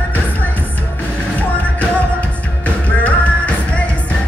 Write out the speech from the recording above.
This way, so wanna go up, we're out of space.